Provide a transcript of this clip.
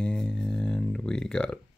And we got